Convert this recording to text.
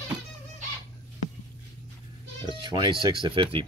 That's 26 to 50